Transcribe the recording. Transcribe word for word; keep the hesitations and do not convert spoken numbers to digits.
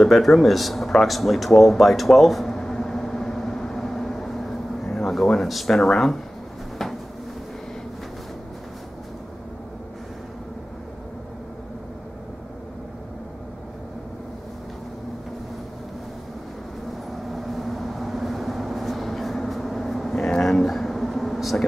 The bedroom is approximately twelve by twelve. And I'll go in and spin around. And second.